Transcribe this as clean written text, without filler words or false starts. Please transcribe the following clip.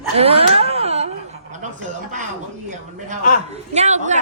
เออ มันต้องเสริมเปล่าเก้าอี้อะมันไม่เท่า อ่ะ เง่าเพื่อน